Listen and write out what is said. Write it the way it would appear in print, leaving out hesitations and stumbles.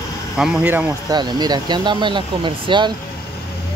Vamos a ir a mostrarles. Mira, aquí andamos en la comercial.